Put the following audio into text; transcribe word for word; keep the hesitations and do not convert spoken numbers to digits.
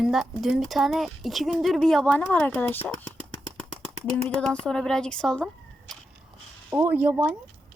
Dün, dün bir tane, iki gündür bir yabani var arkadaşlar. Dün videodan sonra birazcık saldım. O yabani.